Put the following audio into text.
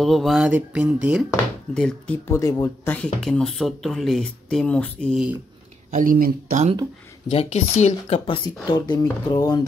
Todo va a depender del tipo de voltaje que nosotros le estemos alimentando, ya que si el capacitor de microondas